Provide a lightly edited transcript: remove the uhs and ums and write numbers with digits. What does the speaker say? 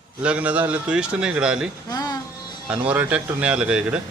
लग्न झालं तू इष्ट नाही इकडं आली? आणि वर ट्रॅक्टर नाही आलं का इकडं?